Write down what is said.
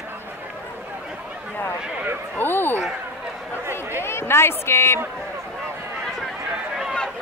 Yeah. Ooh. Nice, Gabe.